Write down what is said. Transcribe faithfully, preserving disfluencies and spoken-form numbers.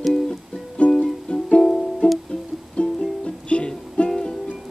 Shit.